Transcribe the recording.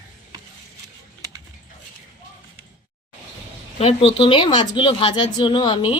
এবার প্রথমে মাছগুলো ভাজার জন্য আমি